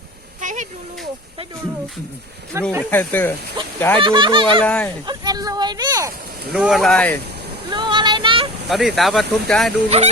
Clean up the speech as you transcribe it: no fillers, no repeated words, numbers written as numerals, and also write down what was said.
ให้ดูรูให้ดูรู รูอะไรเตอร์จะให้ดูรูอะไร มันเป็นรูไอ้นี่ รูอะไร รูอะไรนะ ตอนนี้สาวปทุมจะให้ดูรู